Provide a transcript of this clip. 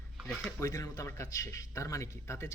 রেখে ওই দিনের মতো আমার কাজ শেষ। তার মানে কি, তাতে।